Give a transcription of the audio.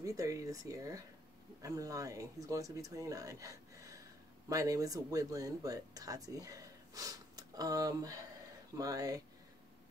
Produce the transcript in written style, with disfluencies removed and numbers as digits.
Be 30 this year. I'm lying. He's going to be 29. My name is Widlene, but Tati. My